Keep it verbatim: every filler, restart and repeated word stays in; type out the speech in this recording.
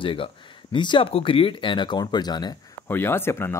जाएगा। नीचे आपको create an account पर जाना है और यहाँ से अपना नाम।